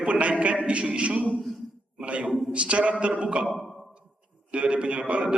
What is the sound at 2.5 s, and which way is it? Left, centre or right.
Speech, right.